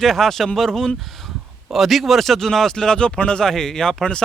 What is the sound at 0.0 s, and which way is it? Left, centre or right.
Speech, centre.